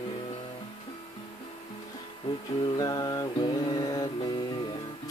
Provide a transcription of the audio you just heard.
Would you lie with me?